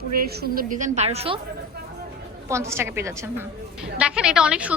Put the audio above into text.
সুন্দর ডিজাইন, 1250 টাকা পেয়ে যাচ্ছেন। দেখেন এটা অনেক সুন্দর।